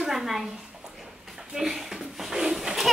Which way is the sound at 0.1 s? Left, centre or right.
Centre.